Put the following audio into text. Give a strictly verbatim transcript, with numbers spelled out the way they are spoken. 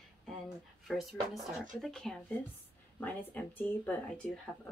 And first we're gonna start with a canvas. Mine is empty, but I do have a